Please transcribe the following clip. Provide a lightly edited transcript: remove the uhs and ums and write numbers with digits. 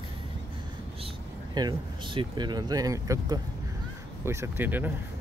सिपहरू हुन्छ, यहाँनिर टक्क पैसा तिरेर।